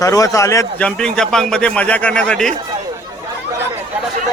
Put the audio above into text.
सर्व चालेत जम्पिंग जपांगमध्ये मजा करण्यासाठी.